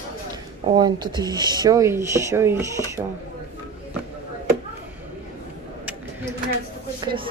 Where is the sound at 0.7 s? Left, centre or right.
Centre.